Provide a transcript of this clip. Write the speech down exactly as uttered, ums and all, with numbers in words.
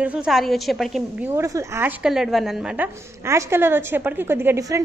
Beautiful sorry వచ్చేప్పటికి beautiful ash coloured one అనమాట. Ash colour వచ్చేప్పటికి కొద్దిగా డిఫరెంట్.